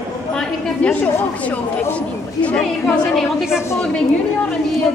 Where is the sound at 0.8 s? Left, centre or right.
Centre.